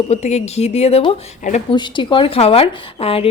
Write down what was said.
ওপর থেকে ঘি দিয়ে দেবো, একটা পুষ্টিকর খাবার। আর।